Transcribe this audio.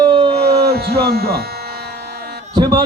Shri Ram.